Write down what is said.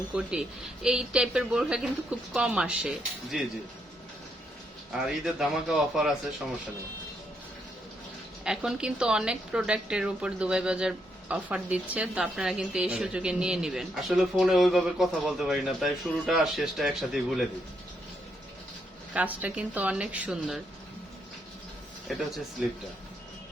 কোটি। এই টাইপের বোরখা কিন্তু খুব কম আসে। জি জি, আর ঈদের ধামাকা অফার আছে, সমস্যা নেই। এখন কিন্তু অনেক প্রোডাক্টের উপর দুবাই বাজার অফার দিচ্ছে, তো আপনারা কিন্তু এই সুযোগে নিয়ে নেবেন। আসলে ফোনে ওইভাবে কথা বলতে পারি না, তাই শুরুটা আর শেষটা একসাথেই বলে দিই। কাজটা কিন্তু অনেক সুন্দর। এটা হচ্ছে স্লিপটা।